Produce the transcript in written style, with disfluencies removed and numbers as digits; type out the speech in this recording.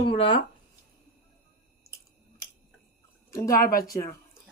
তোমরা, কিন্তু আর পাচ্ছি না।